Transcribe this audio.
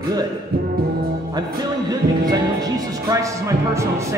Good. I'm feeling good because I know Jesus Christ is my personal Savior.